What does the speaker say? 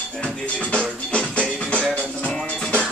And this is where the cave is at the moment.